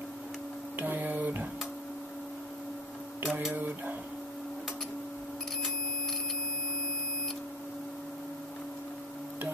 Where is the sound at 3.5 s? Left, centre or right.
Right.